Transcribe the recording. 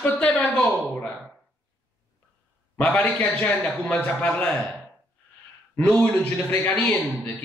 Aspettiamo ancora. Ma parecchia gente comincia a parlare. Noi non ce ne frega niente.